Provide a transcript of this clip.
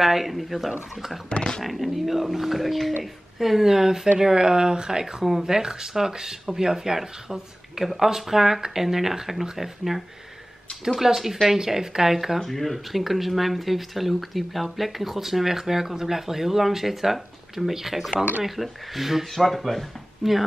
Bij en die wil daar altijd heel graag bij zijn. En die wil ook nog een cadeautje geven. En verder ga ik gewoon weg straks op jouw verjaardag, schat. Ik heb een afspraak en daarna ga ik nog even naar het Douglas eventje even kijken. Tuurlijk. Misschien kunnen ze mij meteen vertellen hoe ik die blauwe plek in godsnaam wegwerk. Want er blijft wel heel lang zitten. Ik word er een beetje gek van eigenlijk. Je doet die zwarte plek. Ja.